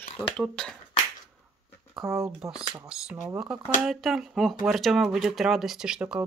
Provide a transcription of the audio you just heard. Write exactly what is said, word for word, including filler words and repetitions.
Что тут? Колбаса снова какая-то. О, у Артема будет радости, что колбаса.